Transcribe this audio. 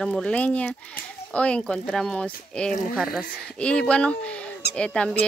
Leña o encontramos mojarras. Y bueno, también.